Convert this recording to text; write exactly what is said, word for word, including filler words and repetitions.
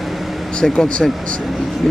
cinquante-cinq.